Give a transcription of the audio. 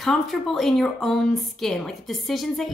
Comfortable in your own skin, like the decisions that